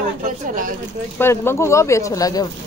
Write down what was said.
पर मंगू को भी अच्छा लगे।